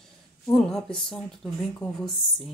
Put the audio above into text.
Olá pessoal, tudo bem com vocês?